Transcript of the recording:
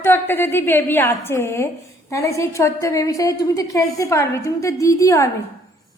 তো একটা যদি বেবি আছে, তাহলে সেই ছোট্ট বেবির সাথে তুমি তো খেলতে পারবে, তুমি তো দিদি হবে।